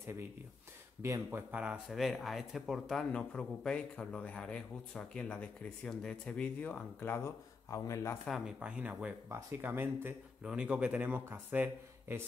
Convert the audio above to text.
Este vídeo. Bien, pues para acceder a este portal no os preocupéis, que os lo dejaré justo aquí en la descripción de este vídeo, anclado a un enlace a mi página web. Básicamente lo único que tenemos que hacer es